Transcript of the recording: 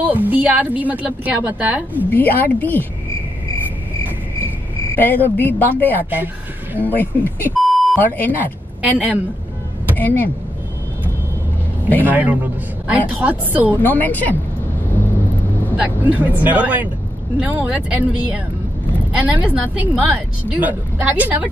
तो BRB मतलब क्या पता है? BRB पहले तो B Bombay आता है, मुंबई B और NR। NM. NM. I don't know this. I thought so. No mention. That, no, it's not. Never mind. No, that's NVM. NM is nothing much, dude. No. Have you never